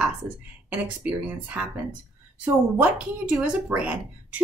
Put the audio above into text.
Passes and experience happens. So what can you do as a brand to